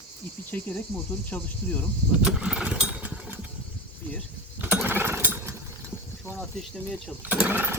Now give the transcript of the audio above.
İpi çekerek motoru çalıştırıyorum. Bakın. Bir. Şu an ateşlemeye çalışıyorum.